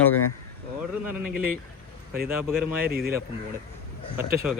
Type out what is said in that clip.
Order എന്ന് പറഞ്ഞിട്ടുണ്ടെങ്കിൽ പരിതാപകരമായ രീതിയിൽ അപ്പം പോണ് പറ്റ ഷോക്ക്.